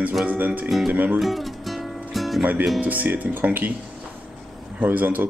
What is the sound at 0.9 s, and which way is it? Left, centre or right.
Speech, right.